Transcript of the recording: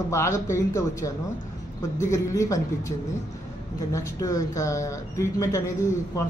బాగా పెయిన్తో వచ్చాను, కొద్దిగా రిలీఫ్ అనిపించింది. ఇంకా నెక్స్ట్ ఇంకా ట్రీట్మెంట్ అనేది.